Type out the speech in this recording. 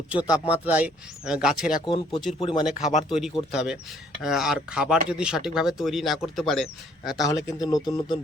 উচ্চ তাপমাত্রায় গাছের এখন প্রচুর পরিমাণে খাবার তৈরি করতে হবে। আর খাবার যদি সঠিকভাবে তৈরি না করতে পারে তাহলে কিন্তু নতুন নতুন।